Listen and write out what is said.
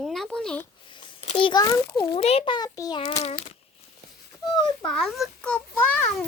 있나 보네. 이건 고래밥이야. 마스크 봐.